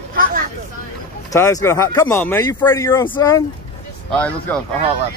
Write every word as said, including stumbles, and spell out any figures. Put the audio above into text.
Hot lap. Tyler's gonna hot. Come on, man. You afraid of your own son? All right, let's go. I'll hot lap.